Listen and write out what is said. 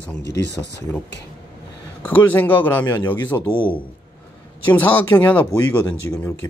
성질이 있었어. 이렇게. 그걸 생각을 하면 여기서도 지금 사각형이 하나 보이거든. 지금 이렇게.